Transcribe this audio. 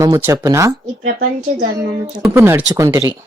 చొప్పున ఈ ప్రపంచ ధర్మము చొప్పున నడుచుకుంటిరి.